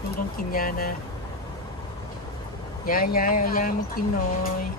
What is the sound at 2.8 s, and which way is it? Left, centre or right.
Speech, left.